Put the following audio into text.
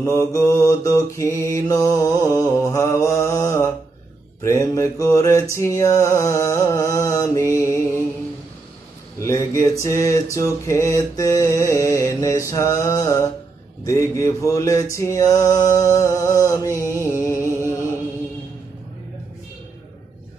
গো দক্ষিণ হাওয়া, প্রেম করেছি আমি, লেগেছে চোখেতে নেশা, দিক ভুলেছি আমি।